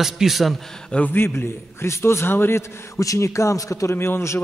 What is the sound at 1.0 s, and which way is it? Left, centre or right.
A man's voice, left.